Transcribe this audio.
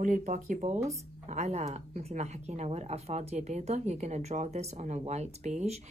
ال Poke Balls على مثل ما حكينا ورقة فاضية بيضة. You're gonna draw this on a white page.